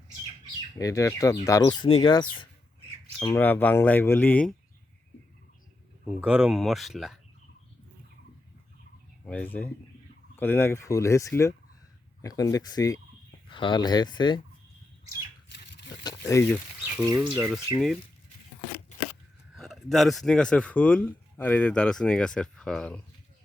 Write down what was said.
এটা একটা দারুচিনি গাছ, আমরা বাংলায় বলি গরম মশলা। এই যে কদিন আগে ফুল হয়েছিল, এখন দেখছি ফল হয়েছে। এই যে ফুল দারুচিনির, দারুচিনি গাছের ফুল, আর এই যে দারুচিনি গাছের ফল।